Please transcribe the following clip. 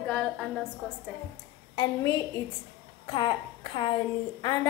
Girl_Steph. And me, it's Kylie.